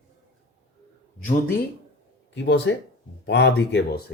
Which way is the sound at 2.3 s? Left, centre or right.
Left.